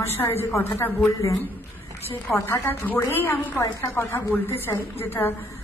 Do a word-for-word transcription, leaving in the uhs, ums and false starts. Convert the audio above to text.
মহাশয় যে কথাটা বললেন, সেই কথাটা ধরেই আমি কয়েকটা কথা বলতে চাই, যেটা।